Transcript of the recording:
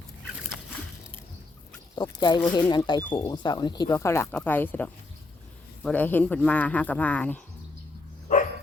ตกใจบ่เห็นอันไก่ผูเสานี่คิดว่าเขาหลักเอาไปซะดอก บ่ได้เห็นผลมาหากะมานี่